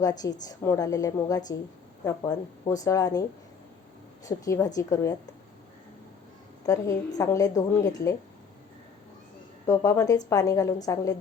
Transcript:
मुगाचीच, मोड आलेल्या मुगाची आपण उसळ आणि सुकी भाजी करूयात. तर हे चांगले धुवून घेतले, टोपामध्येच पाणी घालून चांगले.